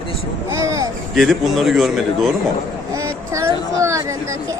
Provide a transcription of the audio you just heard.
Evet. Gelip bunları görmeli, doğru mu? Evet, tarım fuarındaki.